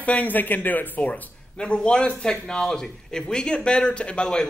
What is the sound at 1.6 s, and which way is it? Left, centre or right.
A man's voice, centre.